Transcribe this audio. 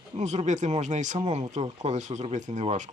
Ну, зробити можна і самому, то колесо зробити не важко.